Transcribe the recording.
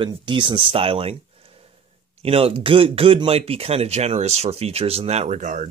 And decent styling. You know, good might be kind of generous for features in that regard.